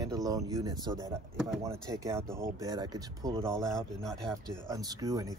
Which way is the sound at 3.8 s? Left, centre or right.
Centre.